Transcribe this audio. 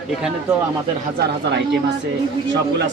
এখানে তো আমাদের হাজার হাজার আইটেম আছে, সবগুলা।